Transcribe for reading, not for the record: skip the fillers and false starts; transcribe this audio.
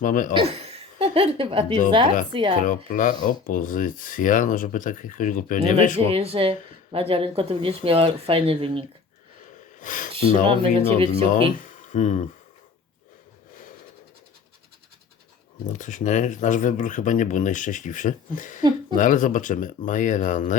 Mamy o. Dobra Rywalizacja. kropla, opozycja. No żeby tak jakoś głupio nie Mam wyszło. nadzieję, że Madzia Rynko to będziesz miała fajny wynik. Trzymamy za No, wino, ciebie dno. kciuki. No coś, nasz wybór chyba nie był najszczęśliwszy. No ale zobaczymy. Majeranek.